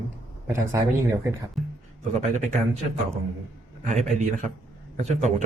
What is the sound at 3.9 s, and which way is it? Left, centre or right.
Speech, right.